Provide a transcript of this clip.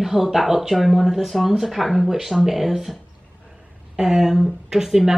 Hold that up during one of the songs. I can't remember which song it is. Just in